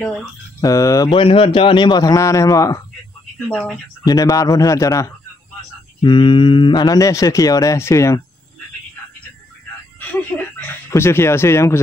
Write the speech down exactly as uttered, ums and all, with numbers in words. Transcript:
โดย เออบ่เห็นเฮือนเจ้าอันนี้บ่ทางหน้านี่บ่ บ่ อยู่ในบ้านเพิ่นเฮือนเจ้านะ อืมอันนั้นเด้เสื้อเขียวเด้ชื่อหยัง ผู้เสื้อเขียวชื่อหยังผู้